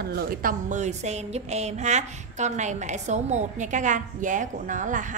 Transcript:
Lưỡi tầm 10 cm giúp em ha. Con này mã số 1 nha các anh, giá của nó là.